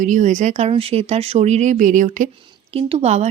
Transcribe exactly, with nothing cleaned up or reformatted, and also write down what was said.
হয়ে যায়, কারণ সে তার শরীরে বেড়ে ওঠে। কিন্তু বাবা।